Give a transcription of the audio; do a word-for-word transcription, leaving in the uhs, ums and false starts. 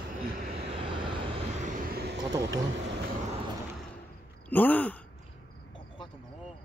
Kata koto. Nona. Kata no.